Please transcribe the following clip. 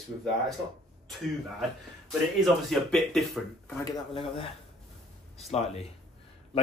With that, it's not too bad, but it is obviously a bit different. Can I get that leg up there? Slightly.